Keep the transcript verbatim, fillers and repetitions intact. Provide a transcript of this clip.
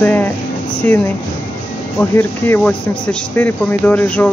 Це ціни. Огірки вісімдесят чотири, помідори жовті.